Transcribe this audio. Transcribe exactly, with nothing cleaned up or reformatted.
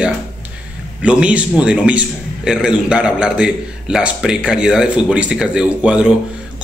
Lo mismo de lo mismo, es redundar hablar de las precariedades futbolísticas de un cuadro.